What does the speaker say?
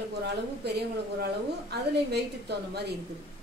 ஒரு அளவு, பெரியவங்களுக்கு ஒரு அளவு, அதுலேயும் வெயிட்டுக்கு தகுந்த மாதிரி இருக்குது.